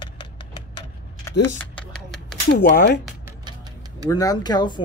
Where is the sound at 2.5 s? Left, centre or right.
Left.